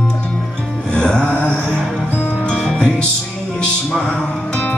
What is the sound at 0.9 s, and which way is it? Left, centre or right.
Music, centre.